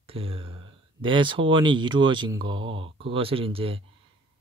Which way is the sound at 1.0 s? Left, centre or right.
Centre.